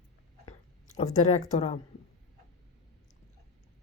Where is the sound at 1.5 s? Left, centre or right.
Left.